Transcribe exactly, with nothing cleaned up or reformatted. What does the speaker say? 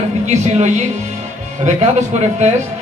Χορευτικοί σύλλογοι, δεκάδες χορευτές.